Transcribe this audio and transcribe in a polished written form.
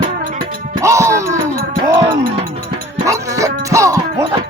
Om, Om.